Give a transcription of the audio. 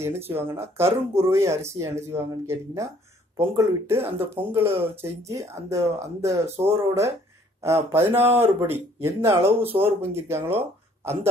என்ன செய்வாங்கன்னா கருங்குருவை அரிசியை என்ன செய்வாங்கன்னு கேட்டிங்கன்னா பொங்கல் விட்டு அந்த பொங்கலை செஞ்சு அந்த அந்த சோறோட 16 படி என்ன அளவு சோறு பொங்கியிருக்காங்களோ அந்த